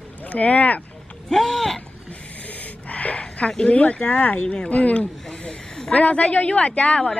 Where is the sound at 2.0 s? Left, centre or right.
Left.